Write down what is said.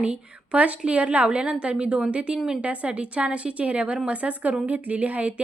आणि first layer लावल्यानंतर मी 2 ते 3 मिनिटांसाठी छान अशी चेहऱ्यावर मसाज करून घेतलेली आहे.